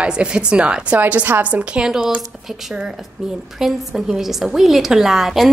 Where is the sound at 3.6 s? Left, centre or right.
Centre.